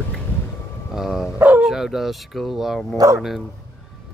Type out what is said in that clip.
Joe does school all morning.